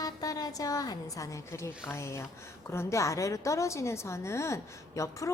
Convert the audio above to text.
떨어져 하는 선을 그릴 거예요. 그런데 아래로 떨어지는 선은 옆으로.